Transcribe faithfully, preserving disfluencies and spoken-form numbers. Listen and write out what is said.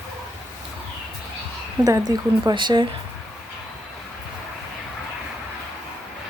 দাদি কোন পাশে?